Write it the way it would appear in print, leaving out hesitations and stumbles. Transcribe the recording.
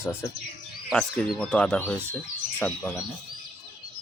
আছে, 5 কেজি মতো আদা হয়েছে ছাদ বাগানে।